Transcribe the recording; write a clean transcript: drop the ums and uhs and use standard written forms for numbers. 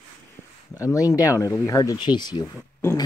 I'm laying down. It'll be hard to chase you.